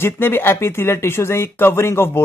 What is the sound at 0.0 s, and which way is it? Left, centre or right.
Speech, left.